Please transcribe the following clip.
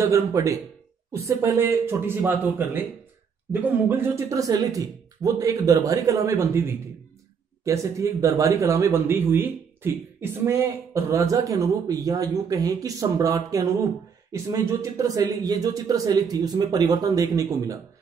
अगर हम पढ़े उससे पहले छोटी सी बात और कर लें। देखो मुगल जो चित्र शैली थी वो एक दरबारी कला में बंधी हुई थी। कैसे थी? एक दरबारी कला में बंधी हुई थी। इसमें राजा के अनुरूप या यूं कहें कि सम्राट के अनुरूप इसमें जो चित्र शैली, ये जो चित्र शैली थी उसमें परिवर्तन देखने को मिला।